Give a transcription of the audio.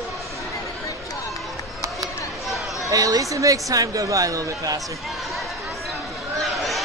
Hey, at least it makes time go by a little bit faster.